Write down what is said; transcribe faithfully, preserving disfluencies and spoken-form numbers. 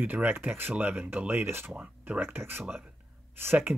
DirectX eleven, the latest one, DirectX eleven. Second.